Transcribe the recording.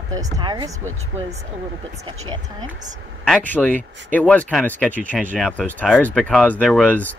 Those tires, which was a little bit sketchy at times. Actually, it was kind of sketchy changing out those tires because there was